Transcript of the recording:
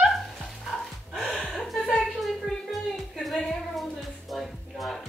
That's actually pretty brilliant because the hammer will just like not.